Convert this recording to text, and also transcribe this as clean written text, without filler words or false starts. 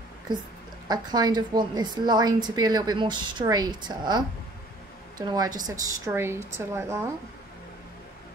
Because I kind of want this line to be a little bit more straighter. Don't know why I just said straighter like that.